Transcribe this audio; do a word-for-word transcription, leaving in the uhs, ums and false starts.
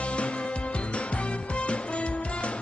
(no speech)